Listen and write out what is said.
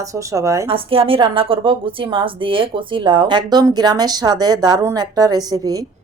আছো সবাই? আজকে আমি রান্না করব গুচি মাছ দিয়ে কচি লাউ, একদম গ্রামের স্বাদে দারুণ একটা রেসিপি।